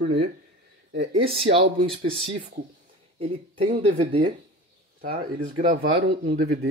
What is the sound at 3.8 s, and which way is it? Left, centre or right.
Speech, right.